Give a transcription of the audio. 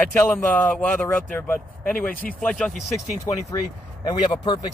I tell him while they're out there. But anyways, he's Flight Junkie 1623, and we have a perfect